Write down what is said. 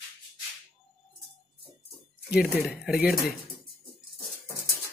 Gate दे, अरे gate दे।